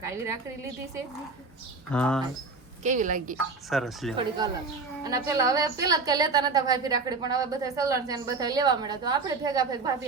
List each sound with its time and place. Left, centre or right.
0.0 s a woman's voice: centre
1.9 s speech: centre
2.8 s a woman's voice: right
3.7 s speech: centre
4.4 s a woman's voice: centre